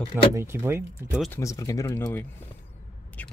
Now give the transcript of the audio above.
К нам на Ekibay для того, чтобы мы запрограммировали новый.